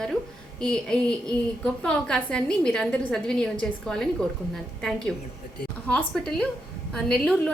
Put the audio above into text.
ఈ ఈ ఈ గొప్ప అవకాశాన్ని మీరందరూ సద్వినియోగం చేసుకోవాలని కోరుకుంటున్నాను. Thank you. Hospital నెల్లూరులో.